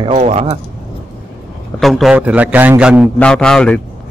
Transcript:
Ô ở. Toronto thì là càng gần downtown thì.